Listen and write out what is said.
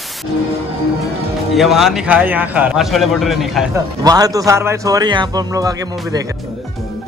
ये वहाँ नहीं खाया, यहाँ खा रहा। वहाँ छोले भटूरे नहीं खाया था। वहाँ तुषार भाई सॉरी, यहाँ पर हम लोग आके मूवी देख रहे।